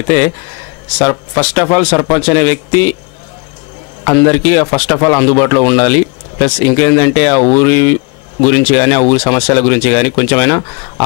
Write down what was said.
అయితే first of all sarpanch అనే వ్యక్తి అందరికీ first of all అందుబాటులో ఉండాలి. ప్లస్ ఇంకేంటంటే ఆ ఊరి గురించి కానీ ఆ ఊరి సమస్యల గురించి కానీ కొంచెమైనా.